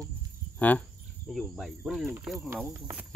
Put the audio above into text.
Hả? Nó dùng bầy quýnh lên kéo không nổi.